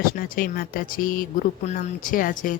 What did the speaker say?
કૃષ્ણ, જય માતાજી. ગુરુ પૂનમ છે આજે.